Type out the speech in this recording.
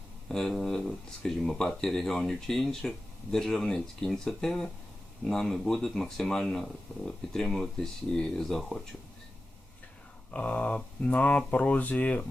Скажімо, Партії регіонів чи інших, державницькі ініціативи нами будуть максимально підтримуватись і заохочуватись. На порозі.